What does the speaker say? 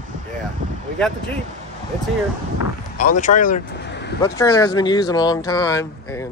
Yeah, we got the Jeep. It's here on the trailer. But the trailer hasn't been used in a long time, and